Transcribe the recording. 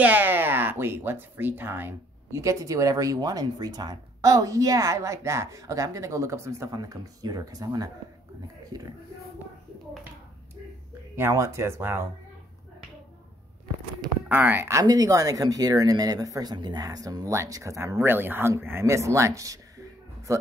Yeah! Wait, what's free time? You get to do whatever you want in free time. Oh, yeah, I like that. Okay, I'm gonna go look up some stuff on the computer, because I wanna go on the computer. Yeah, I want to as well. Alright, I'm gonna go on the computer in a minute, but first I'm gonna have some lunch, because I'm really hungry. I miss lunch. So